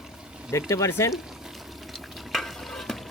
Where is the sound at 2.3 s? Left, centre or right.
Centre.